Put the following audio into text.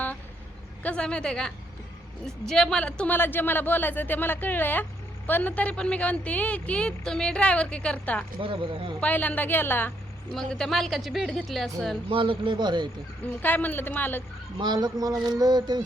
कसं आहे माहिती आहे का, जे मला तुम्हाला जे मला बोलायचं ते मला कळलंय, पण तरी पण मी काय म्हणते की तुम्ही ड्रायव्हर की करता. बरोबर आहे, हां. पहिल्यांदा गेला, मग त्या मालकाची भेट घेतली असेल. मालक लय भारी आहे ते. मग काय म्हणलं ते मालक? मालक मला म्हणलं.